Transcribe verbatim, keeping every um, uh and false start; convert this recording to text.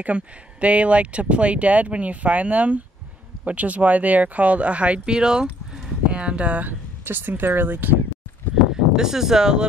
They like to play dead when you find them, which is why they are called a hide beetle, and uh, just think they're really cute. This is a little